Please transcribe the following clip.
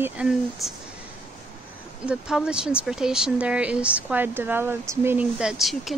And the public transportation there is quite developed, meaning that you can